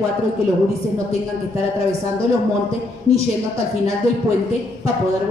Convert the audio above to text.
4 y que los gurises no tengan que estar atravesando los montes ni yendo hasta el final del puente para poder.